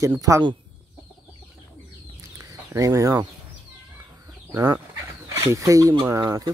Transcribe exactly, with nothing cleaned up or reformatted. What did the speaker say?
Trên phân, anh em hiểu không? Đó, thì khi mà cái.